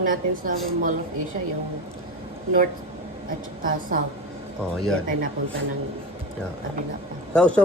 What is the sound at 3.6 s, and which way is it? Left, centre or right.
Speech, right.